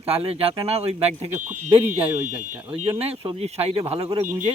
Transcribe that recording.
তাহলে যাতে না ওই ব্যাগ থেকে খুব বেরিয়ে যায় ওই ব্যাগটা। ওই জন্যে সবজির সাইডে ভালো করে গুঁজে।